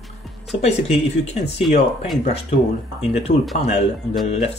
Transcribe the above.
So basically, if you can't see your paintbrush tool in the tool panel on the left